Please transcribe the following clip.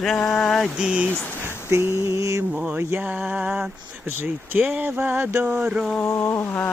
Радість, ти моя життєва дорога.